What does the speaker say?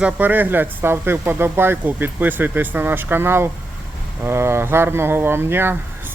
За перегляд, ставте вподобайку, підписуйтесь на наш канал. Гарного вам дня.